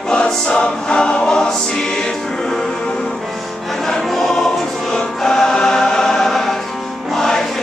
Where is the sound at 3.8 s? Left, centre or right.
Centre.